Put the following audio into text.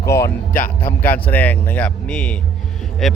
ก่อนจะทำการแสดงนะครับ นี่